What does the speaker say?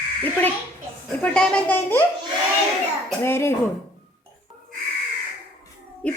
ఇప్పుడు టైం ఎంత అయింది? Very good.